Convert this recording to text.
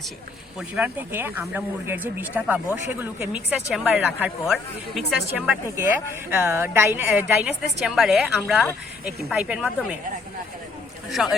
Poultry farm থেকে আমরা মুরগের যে বিষটা পাবো সেগুলোকে মিক্সার চেম্বারে রাখার পর মিক্সার চেম্বার থেকে ডাইনেসনেস চেম্বারে আমরা একটি পাইপের মাধ্যমে।